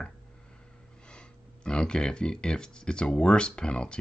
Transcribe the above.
Okay, if it's a worse penalty.